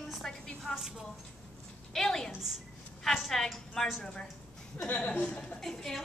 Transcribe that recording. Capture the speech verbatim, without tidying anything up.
That could be possible. Aliens. Hashtag Mars rover. If